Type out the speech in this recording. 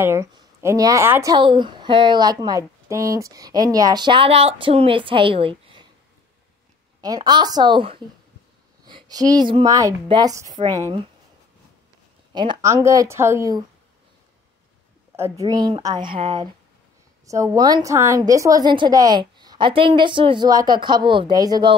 And yeah, I tell her like my things. And yeah, shout out to Miss Haylei. And also, she's my best friend. And I'm going to tell you a dream I had. So one time, this wasn't today. I think this was like a couple of days ago.